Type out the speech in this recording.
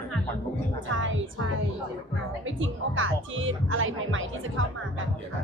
ใช่ใช่ ไม่ทิ้งโอกาสที่อะไรใหม่ ๆ ที่จะเข้ามากันค่ะ